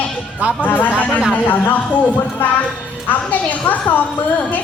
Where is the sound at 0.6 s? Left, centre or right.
Left.